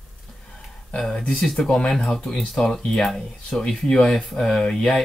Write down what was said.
This is the command how to install Yii. So if you have Yii